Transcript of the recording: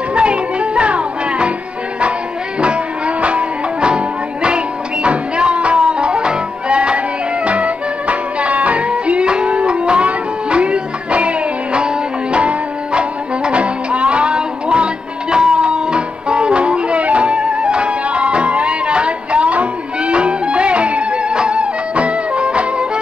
Maybe some action. Make me know that it I do what you say. I want no fooling, no, and I don't mean maybe.